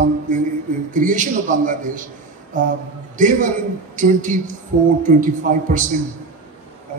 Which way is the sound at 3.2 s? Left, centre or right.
Right.